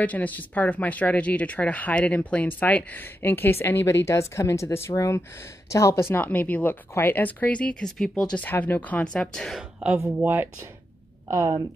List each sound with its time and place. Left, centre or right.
0.0 s speech: centre
8.5 s speech: left
10.2 s speech: right
11.2 s a woman's voice: right